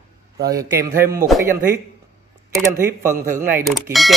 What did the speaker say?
Rồi kèm thêm một cái danh thiếp. Cái danh thiếp phần thưởng này được kiểm tra.